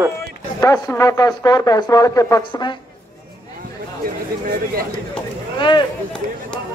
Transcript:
10-9 का स्कोर भैंसवाल के पक्ष में।